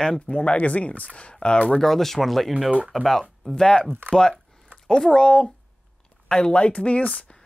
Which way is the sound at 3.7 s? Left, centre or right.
Left.